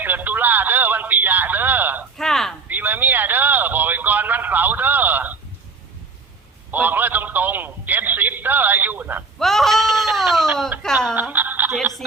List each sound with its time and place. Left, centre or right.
0.0 s radio: right
2.1 s a sound: centre
2.6 s a sound: right
6.7 s telephone: right
9.4 s goat: centre
11.1 s music: right